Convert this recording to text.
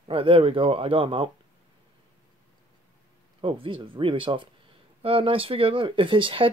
Right, there we go. I got him out. Oh, these are really soft. Nice figure. If his head